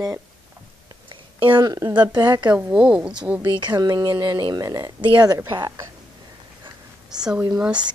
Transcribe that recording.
And the pack of wolves will be coming in any minute. The other pack. So we must